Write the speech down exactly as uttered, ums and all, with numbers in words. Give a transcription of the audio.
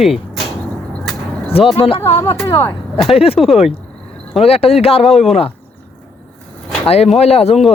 যত্ন না এই তো কই, মনে একটা জিনিস গারবা হইব না। আর এই ময়লা জঙ্গল।